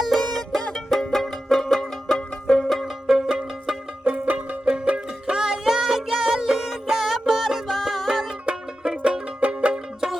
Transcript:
খাইয়া গেলি বারবার।